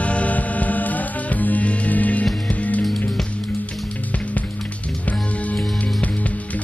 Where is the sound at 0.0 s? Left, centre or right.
Left.